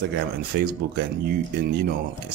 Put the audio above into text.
Instagram and Facebook and you know.